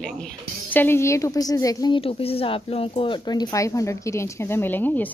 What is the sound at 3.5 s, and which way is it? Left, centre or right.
A woman's voice, left.